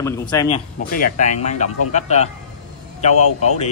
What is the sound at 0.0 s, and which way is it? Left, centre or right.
Speech, centre.